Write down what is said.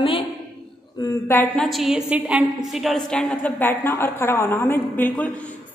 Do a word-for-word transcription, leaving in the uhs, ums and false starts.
हमें बैठना चाहिए। Sit and sit और स्टैंड मतलब बैठना और खड़ा होना। हमें बिल्कुल।